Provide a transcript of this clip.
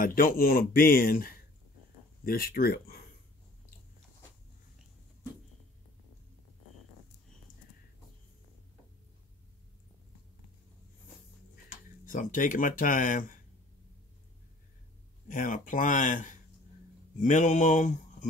I don't want to bend this strip. So I'm taking my time and applying minimum